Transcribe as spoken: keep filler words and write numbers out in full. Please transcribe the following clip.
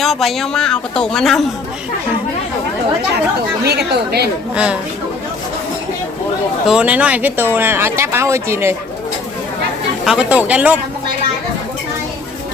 ย่อไปย่อมาเอากระตุกมานำ กระตุกมีกระตุกเด้ เออ โตน้อยๆคือโตนะเอาจับเอาไอ้จีนเลย เอากระตุกจะลบ